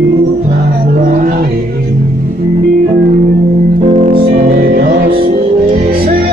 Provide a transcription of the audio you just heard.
Saya suwe.